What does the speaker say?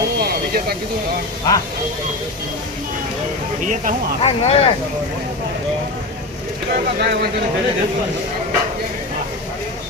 હા, વિજેતા હું.